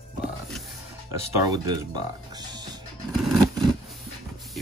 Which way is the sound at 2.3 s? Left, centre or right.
Centre.